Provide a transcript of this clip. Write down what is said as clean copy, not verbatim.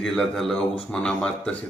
जिल्हा झालं, उस्मानाबाद तसेच.